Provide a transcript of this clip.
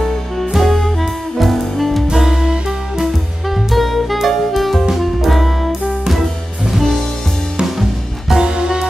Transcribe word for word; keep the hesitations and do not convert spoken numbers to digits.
(no speech)